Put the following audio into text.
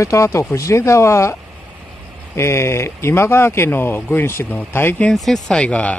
れとあと藤枝は、今川家の軍師の大元雪斎が